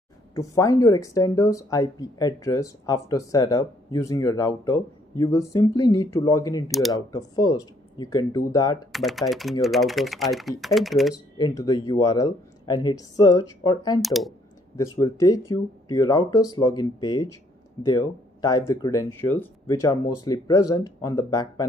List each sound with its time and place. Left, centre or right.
0.3 s speech: centre
8.9 s speech: centre
11.3 s speech: centre
14.0 s speech: centre
14.8 s speech: centre